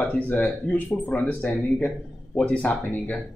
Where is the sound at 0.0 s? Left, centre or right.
Centre.